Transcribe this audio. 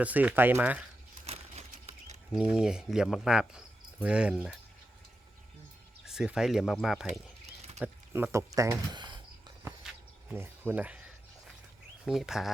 ซื้อไฟมา นี่เหลี่ยมมากๆเวิร์นนะ ซื้อไฟเหลี่ยมมากๆให้ มาตกแต่ง นี่คุณนะ มีผา